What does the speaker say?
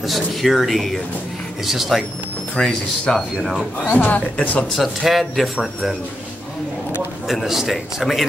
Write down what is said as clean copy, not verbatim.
The security, and it's just like crazy stuff, you know? It's a tad different than in the States. I mean, it